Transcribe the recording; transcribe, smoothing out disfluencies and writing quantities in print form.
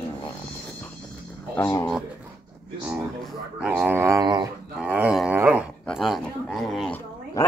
Also today, this limo driver is not.